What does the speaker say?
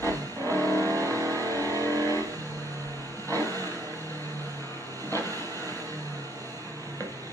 (no speech)